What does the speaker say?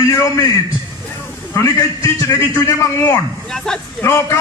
Yie omit. To nikech tichne gi chunye mang'won. Nokawo.